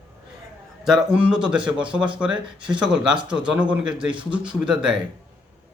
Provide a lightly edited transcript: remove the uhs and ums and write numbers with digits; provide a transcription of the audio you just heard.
যারা উন্নত দেশে বসবাস করে সে সকল রাষ্ট্র জনগণকে যেই সুযোগ সুবিধা দেয়।